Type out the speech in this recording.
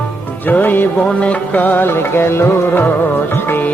জৈবনে কাল গেল রসে।